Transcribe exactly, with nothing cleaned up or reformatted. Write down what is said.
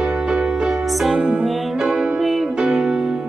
Somewhere only we.